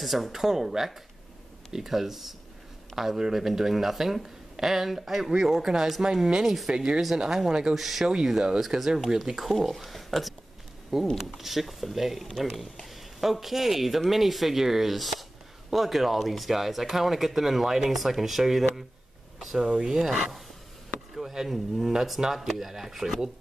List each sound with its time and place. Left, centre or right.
0.0 s speech: centre
6.0 s speech: right
6.4 s speech: centre
19.4 s a sound: centre
19.9 s speech: centre